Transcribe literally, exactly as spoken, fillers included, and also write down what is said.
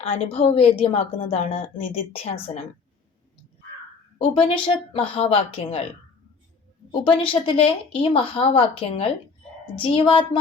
അനുഭവവേദ്യമാക്കുന്നതാണ് നിദിധ്യാസനം. ഉപനിഷത്ത് മഹാവാക്യങ്ങൾ. ഉപനിഷത്തിലെ ഈ മഹാവാക്യങ്ങൾ ജീവാത്മാ.